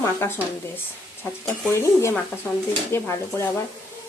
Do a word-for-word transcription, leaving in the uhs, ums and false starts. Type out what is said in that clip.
মাখা সন্দেশ। ছাঁচটা করে নিই, দিয়ে মাখা সন্দেশ দিয়ে ভালো করে আবার।